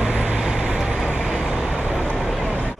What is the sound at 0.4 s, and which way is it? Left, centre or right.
Vehicle, centre.